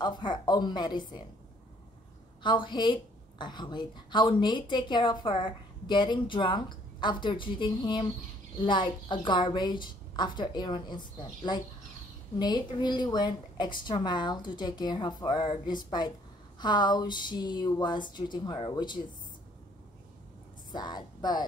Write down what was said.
Of her own medicine. How Nate take care of her getting drunk after treating him like a garbage after Aaron incident. Like, Nate really went extra mile to take care of her despite how she was treating her, which is sad. But